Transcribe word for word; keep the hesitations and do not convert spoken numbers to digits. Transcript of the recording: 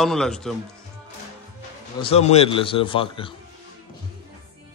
Nu le ajutăm. Lăsăm muierile să le facă.